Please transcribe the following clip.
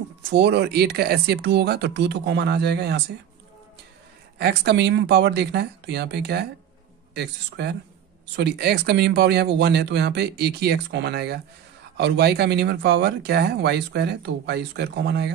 4 और 8 का HCF 2 होगा तो 2 तो कॉमन आ जाएगा यहाँ से। x का मिनिमम पावर देखना है तो यहाँ पे क्या है x square, sorry x का मिनिमम पावर यहाँ पे 1 है तो यहाँ पे एक ही x common आएगा, और y का मिनिमम पावर क्या है y square है तो Y square common आएगा।